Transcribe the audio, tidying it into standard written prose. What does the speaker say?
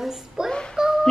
Sprinkle.